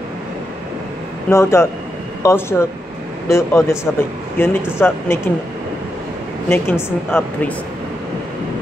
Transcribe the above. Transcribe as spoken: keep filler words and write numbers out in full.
No, that also do all this happen. You need to start making making things up, please.